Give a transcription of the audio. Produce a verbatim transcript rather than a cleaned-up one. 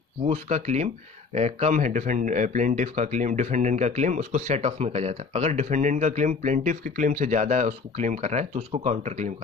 वो उसका क्लेम कम है, डिफेंड प्लेंटिफ का क्लेम, डिफेंडेंट का क्लेम, उसको सेट ऑफ में कहा जाता है। अगर डिफेंडेंट का क्लेम प्लेंटिफ के क्लेम से ज़्यादा उसको क्लेम कर रहा है तो उसको काउंटर क्लेम।